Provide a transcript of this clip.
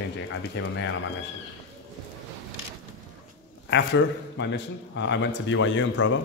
Changing. I became a man on my mission. After my mission, I went to BYU in Provo.